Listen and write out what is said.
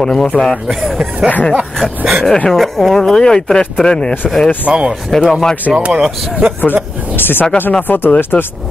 Ponemos un río y tres trenes. Vamos. Es lo máximo. Vámonos. Pues si sacas una foto de estos